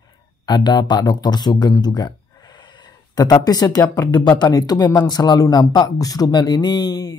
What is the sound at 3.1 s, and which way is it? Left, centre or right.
Speech, left.